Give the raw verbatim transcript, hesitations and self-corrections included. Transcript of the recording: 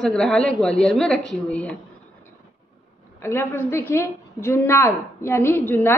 संग्रहालय ग्वालियर में रखी हुई है। अगला प्रश्न देखिए, जुन्नार यानी जुन्नार।